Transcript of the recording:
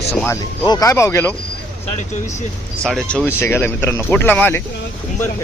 माल आहे. हो, काय भाव गेलो? 2450. 2450 गेला मित्रांनो. कुठला माल आहे?